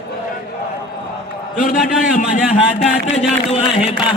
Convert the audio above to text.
जोरदार टाळ्या. माझ्या हातात जादू आहे पहा.